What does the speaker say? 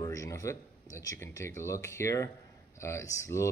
Version of it that you can take a look here. It's a little